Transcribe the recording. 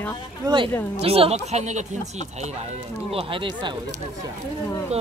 对，就是我们看那个天气才来的，如果还在晒，我就不下。